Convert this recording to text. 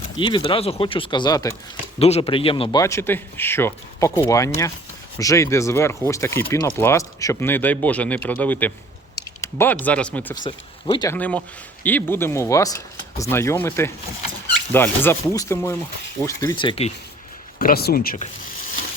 І відразу хочу сказати, дуже приємно бачити, що пакування вже йде зверху ось такий пінопласт, щоб, не дай Боже, не продавити бак. Зараз ми це все витягнемо і будемо вас знайомити далі. Запустимо йому. Ось дивіться, який красунчик.